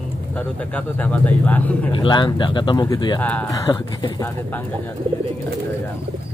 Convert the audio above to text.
Baru dekat udah pada hilang. Hilang, nggak ketemu gitu ya. Ah, Oke. Ada tangganya sendiri nggak ada yang.